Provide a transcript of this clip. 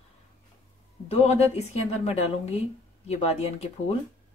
2 अदद इसके अंदर मैं डालूंगी ये बादियन के फूल।